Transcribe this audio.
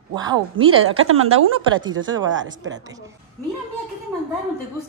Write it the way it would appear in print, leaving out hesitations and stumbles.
Wow, mira, acá te manda uno para ti, yo te lo voy a dar, espérate. Mira, mira, ¿qué te mandaron? ¿Te gusta?